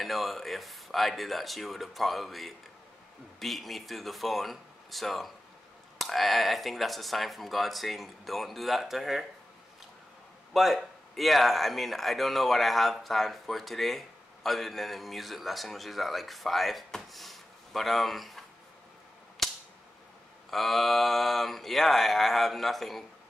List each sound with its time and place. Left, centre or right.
0.0 s speech: centre
10.5 s speech: centre
20.4 s speech: centre